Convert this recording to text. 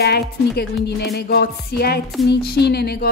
Etniche, quindi nei negozi etnici, nei negozi.